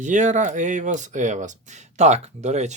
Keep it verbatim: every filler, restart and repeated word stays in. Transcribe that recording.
Єра, Ейвас, Евас. Так, до речі.